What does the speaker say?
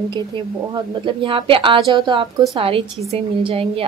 के थे बहुत, मतलब यहाँ पे आ जाओ तो आपको सारी चीज़ें मिल जाएंगी।